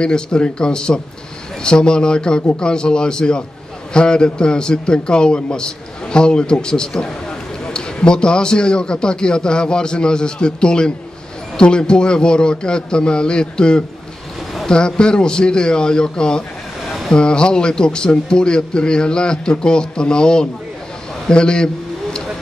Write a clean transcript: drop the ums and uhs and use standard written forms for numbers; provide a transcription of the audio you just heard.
Ministerin kanssa samaan aikaan, kun kansalaisia häädetään sitten kauemmas hallituksesta. Mutta asia, jonka takia tähän varsinaisesti tulin puheenvuoroa käyttämään, liittyy tähän perusideaan, joka hallituksen budjettiriihen lähtökohtana on. Eli